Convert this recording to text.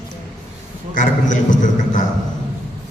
ಕಾರ್ಯಕ್ರಮದಲ್ಲಿ ಉಪಸ್ಥಿತಕ್ಕಂಥ.